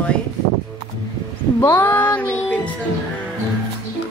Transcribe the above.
Bonnie!